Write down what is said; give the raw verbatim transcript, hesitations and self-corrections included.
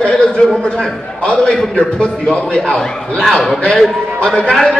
Okay, let's do it one more time. All the way from your pussy, all the way out. Loud, okay? On the count of